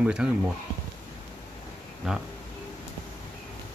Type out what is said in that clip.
20 tháng 11. Đó.